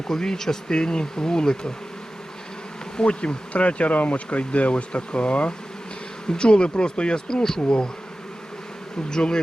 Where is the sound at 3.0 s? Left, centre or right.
Left.